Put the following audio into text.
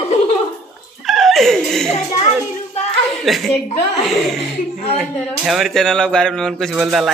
हमारे चैनल के बारे में कुछ बोलता।